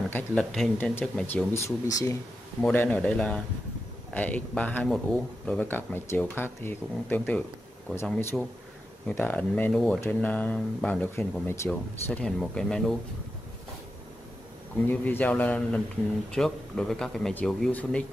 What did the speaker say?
Cách lật hình trên chiếc máy chiếu Mitsubishi. Model ở đây là EX321U. Đối với các máy chiếu khác thì cũng tương tự của dòng Mitsu. Chúng ta ấn menu ở trên bảng điều khiển của máy chiếu, xuất hiện một cái menu. Cũng như video lần trước, đối với các cái máy chiếu ViewSonic.